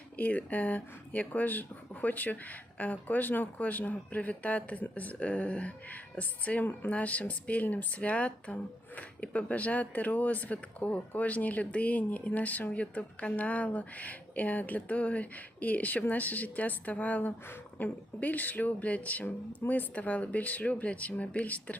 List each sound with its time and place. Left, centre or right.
0.2 s speech: left